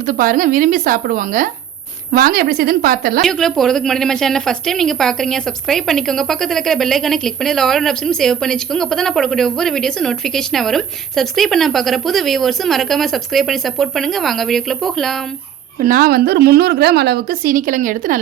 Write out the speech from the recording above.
கொடுத்து பாருங்கள், விரும்பி சாப்பிடுவாங்க. வாங்க எப்படி செய்யுதுன்னு பார்த்துடலாம். வீடியோக்குள்ளே போகிறதுக்கு முன்னாடி நம்ம சேனலை ஃபஸ்ட் டைம் நீங்கள் பார்க்குறீங்க, சப்ஸ்கிரைப் பண்ணிக்கோங்க. பக்கத்தில் இருக்கிற பெல் ஐக்கானை கிளிக் பண்ணி அதில் all option save பண்ணி வச்சுக்கோங்க. அப்போ தான் நான் போடக்கூடிய ஒவ்வொரு வீடியோஸும் நோட்டிஃபிகேஷனாக வரும். சப்ஸ்கிரைப் பண்ண பார்க்குற புது வியூவர்ஸும் மறக்காமல் சப்ஸ்கிரைப் பண்ணி சப்போர்ட் பண்ணுங்கள். வாங்க வீடியோக்குள்ளே போகலாம். நான் வந்து ஒரு 300 கிராம் அளவுக்கு சீனிக்கிழங்கு எடுத்து நல்லா